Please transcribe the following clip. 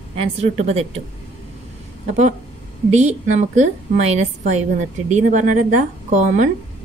Answer കിട്ടുമ്പോൾ തെറ്റും. അപ്പോൾ ഡി നമുക്ക് -5 എന്നിട്ട് ഡി എന്ന് പറഞ്ഞാൽ എന്താ? കോമൺ.